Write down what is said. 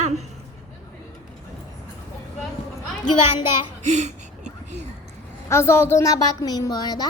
Güvende. Az olduğuna bakmayın bu arada.